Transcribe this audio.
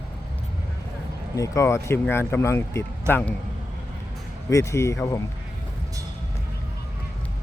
นี่ก็ทีมงานกำลังติดตั้ง เวทีครับผม